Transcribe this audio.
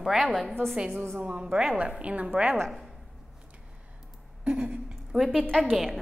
Umbrella? Vocês usam umbrella? An umbrella? Repeat again.